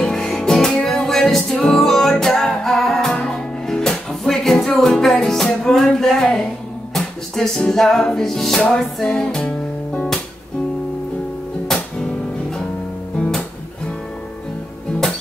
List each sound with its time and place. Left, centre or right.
0.0 s music: centre
9.4 s music: left
11.6 s music: centre